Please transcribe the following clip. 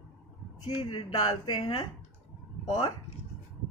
चीज़ डालते हैं और।